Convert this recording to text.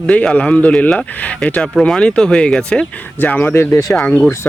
আলহামদুলিল্লাহ এটা প্রমাণিত হয়ে গেছে যে আমাদের দেশে আঙ্গুর।